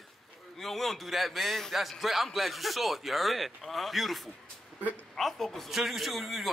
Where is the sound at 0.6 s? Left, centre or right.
Centre.